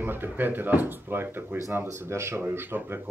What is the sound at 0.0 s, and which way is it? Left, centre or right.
Speech, right.